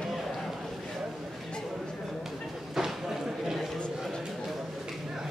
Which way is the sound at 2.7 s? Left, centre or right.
Centre.